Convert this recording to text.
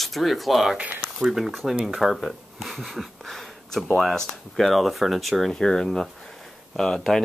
It's 3 o'clock. We've been cleaning carpet. It's a blast. We've got all the furniture in here in the dining.